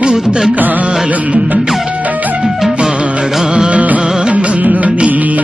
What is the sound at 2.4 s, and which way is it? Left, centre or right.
Music, centre.